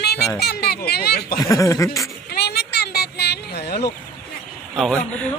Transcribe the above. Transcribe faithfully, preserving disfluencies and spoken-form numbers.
ทำไมมันต่ำแบบนั้นล่ะ ทำไมมันต่ำแบบนั้น ไหนอะลูก เอาเฮ้ย ไปดู.